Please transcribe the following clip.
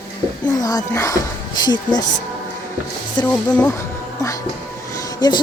Ну ладно, фітнес зробимо. Ой. Я вже